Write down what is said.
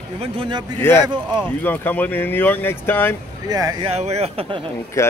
You went to New York? Yeah. Oh. You gonna come with me to New York next time? Yeah, I will. Okay.